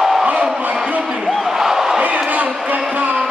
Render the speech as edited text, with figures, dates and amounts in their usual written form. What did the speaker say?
Oh my goodness. In and out that time.